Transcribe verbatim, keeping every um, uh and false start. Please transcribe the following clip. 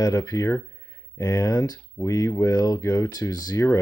Up here, and we will go to zero.